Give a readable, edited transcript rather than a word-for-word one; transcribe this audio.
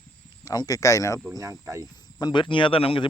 เอาใกล้ๆนะครับ ตรงย่างไก่ มันเบิดเหงื่อตอนนั้นมันก็สิ